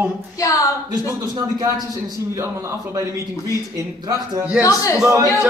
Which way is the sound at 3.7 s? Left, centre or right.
Right.